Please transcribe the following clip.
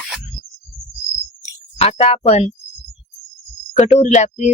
आता आपण कटोरीला.